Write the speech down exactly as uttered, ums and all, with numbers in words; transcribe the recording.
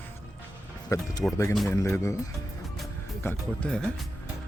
పెద్ద చూడదగింది ఏం లేదు, కాకపోతే.